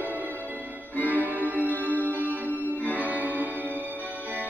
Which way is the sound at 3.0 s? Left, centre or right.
Right.